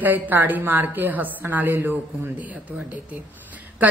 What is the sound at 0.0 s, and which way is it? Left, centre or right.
A woman's voice, right.